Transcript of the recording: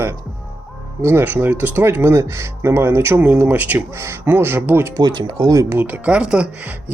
Не знаю, що навіть тестувати, в мене немає на чому і нема з чим. Може бути, потім, коли буде карта,